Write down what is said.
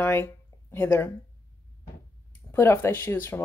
Nigh hither. Put off thy shoes from